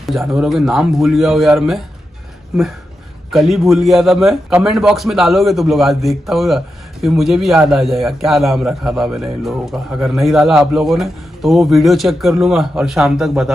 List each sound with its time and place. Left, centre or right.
0.0 s a man's voice: centre
3.3 s a man's voice: centre